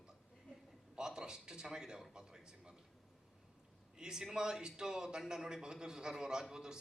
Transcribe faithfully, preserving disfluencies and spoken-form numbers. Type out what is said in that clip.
ಅಂತ. ಪಾತ್ರ ಅಷ್ಟು ಚೆನ್ನಾಗಿದೆ ಅವ್ರ ಪಾತ್ರ ಈ ಸಿನಿಮಾದಲ್ಲಿ. ಈ ಸಿನಿಮಾ ಇಷ್ಟು ತಂಡ ನೋಡಿ, ಬಹದ್ದೂರ್ ಸರ್, ರಾಜ್ ಬಹದ್ದೂರ್.